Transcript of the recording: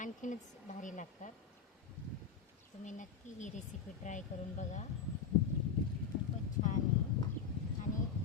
आणखीनच भारी लागतात. तुम्ही नक्की ही रेसिपी ट्राय करून बघा, खूपच छान आहे. आणि.